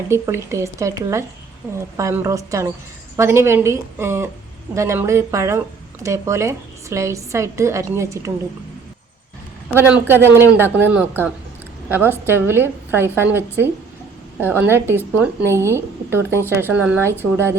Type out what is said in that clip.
അടിപൊളി ടേസ്റ്റായിട്ടുള്ള പഴം റോസ്റ്റാണ്. അപ്പോൾ അതിന് വേണ്ടി ഇതാ നമ്മൾ പഴം ഇതേപോലെ സ്ലൈസായിട്ട് അരിഞ്ഞു വെച്ചിട്ടുണ്ട്. അപ്പോൾ നമുക്കതെങ്ങനെ ഉണ്ടാക്കുന്നത് നോക്കാം. അപ്പോൾ സ്റ്റവിൽ ഫ്രൈ പാൻ വെച്ച് 1.5 ടീസ്പൂൺ നെയ്യ് ഇട്ട് കൊടുത്തതിന് ശേഷം നന്നായി ചൂടായതിന്.